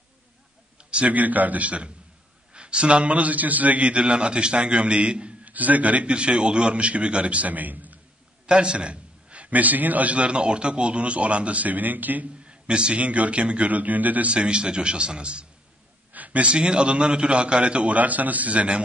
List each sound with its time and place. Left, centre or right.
0.7 s a sound: right
1.1 s a man's voice: right
5.4 s a man's voice: right
8.5 s a man's voice: right
12.4 s a man's voice: right
13.7 s a man's voice: right
14.3 s a man's voice: right
16.1 s a man's voice: right
17.9 s a man's voice: right